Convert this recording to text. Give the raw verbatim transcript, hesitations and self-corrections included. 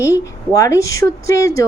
ওয়ারিশ সূত্রে।